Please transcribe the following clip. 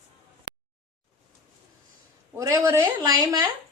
ஒரே ஒரு லைமை.